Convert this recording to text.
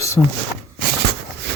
Все.